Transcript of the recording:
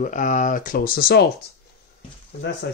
a close assault. And that's, I